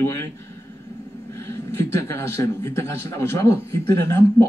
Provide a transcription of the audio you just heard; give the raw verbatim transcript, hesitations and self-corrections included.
Buat ni. Kita akan rasa tu, kita akan rasa tak apa. Sebab apa? Kita dah nampak.